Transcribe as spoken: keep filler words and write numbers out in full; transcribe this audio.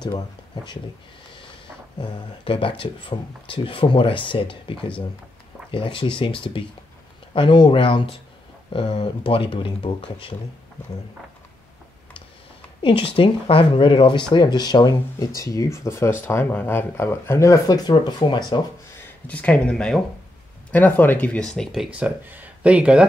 To uh, actually uh, go back to from to from what I said, because um, it actually seems to be an all-round uh, bodybuilding book, actually. Um, interesting. I haven't read it, obviously. I'm just showing it to you for the first time. I, I haven't, I've never flicked through it before myself. It just came in the mail, and I thought I'd give you a sneak peek. So there you go. That's